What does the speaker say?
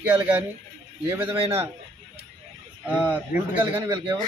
కానీ ఏ విధమైన పొలిటికల్ కానీ వీళ్ళకి ఎవరు.